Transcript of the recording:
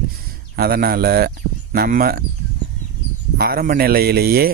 அதனால் நம்ம ஆரம்ப நிலையிலேயே.